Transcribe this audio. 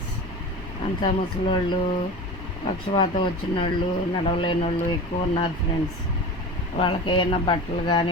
అంతా ముసలోళ్ళు, పక్షవాతం వచ్చిన వాళ్ళు, నడవలేని వాళ్ళు ఎక్కువ ఉన్నారు ఫ్రెండ్స్. వాళ్ళకి ఏమైనా బట్టలు కానీ.